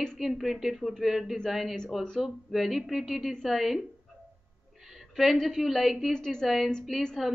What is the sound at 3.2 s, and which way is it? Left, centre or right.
Speech, centre.